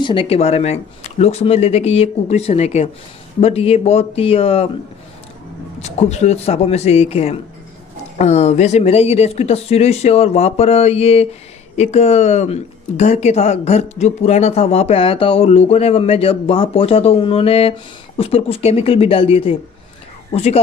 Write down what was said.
Snake के बारे में लोग समझ लेते हैं कि ये कुकरी स्नेक है, बट ये बहुत ही खूबसूरत सांपों में से एक है। वैसे मेरा ये रेस्क्यू था सिरोही से, और वहाँ पर ये एक घर के था, घर जो पुराना था वहाँ पे आया था, और लोगों ने, मैं जब वहाँ पहुँचा तो उन्होंने उस पर कुछ केमिकल भी डाल दिए थे। उसी का।